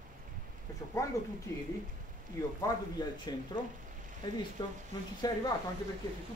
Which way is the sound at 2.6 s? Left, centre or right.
Centre.